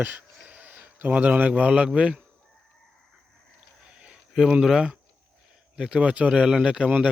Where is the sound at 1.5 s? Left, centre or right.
Right.